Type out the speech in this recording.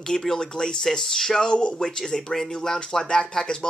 Gabriel Iglesias Show, which is a brand new Loungefly backpack, as well.